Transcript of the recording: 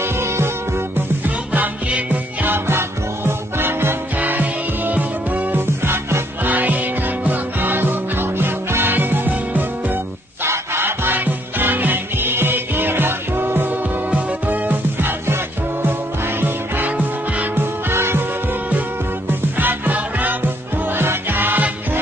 ทุกความคิดยอมรับรู้ความตั้งใจ รักกันไว้เถิดพวกเราเผ่าเดียวกัน สถาบันแห่งนี้ที่เราอยู่ เราเชิดชูไว้รักสมัครมั่น รักเคารพครูอาจารย์